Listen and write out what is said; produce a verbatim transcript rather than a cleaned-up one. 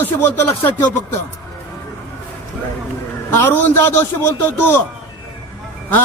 बोलतो, लक्षात ठेव फक्त. अरुण जाधवशी बोलतो तू. हा.